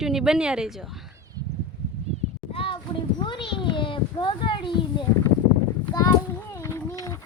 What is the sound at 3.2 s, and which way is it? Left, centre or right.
A child's voice, left.